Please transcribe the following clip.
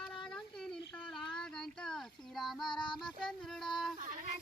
గంటి నిన్కాలాగంట శ్రీరామ రామచంద్రుడా.